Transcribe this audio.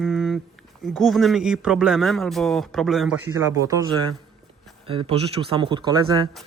Głównym i problemem, albo problemem właściciela było to, że pożyczył samochód koledze.